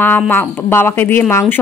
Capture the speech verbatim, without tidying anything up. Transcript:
মা বাবাকে দিয়ে মাংস।